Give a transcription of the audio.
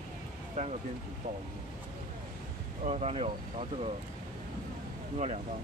三个编组报一236，然后这个另外两张。